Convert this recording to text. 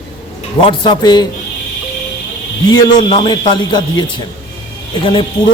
হোয়াটসঅ্যাপে বিএলওর নামের তালিকা দিয়েছেন। এখানে পুরো।